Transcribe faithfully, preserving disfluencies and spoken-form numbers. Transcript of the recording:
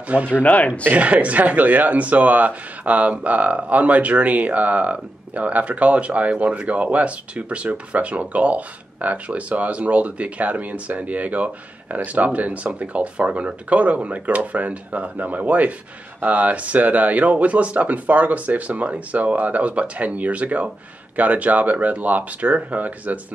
One through nine. Yeah, exactly. Yeah. And so uh, um, uh, on my journey uh, you know, after college, I wanted to go out west to pursue professional golf, actually. So I was enrolled at the academy in San Diego, and I stopped Ooh. in something called Fargo, North Dakota, when my girlfriend, uh, now my wife, uh, said, uh, you know, let's stop in Fargo, save some money. So uh, that was about ten years ago. Got a job at Red Lobster, because uh, that's the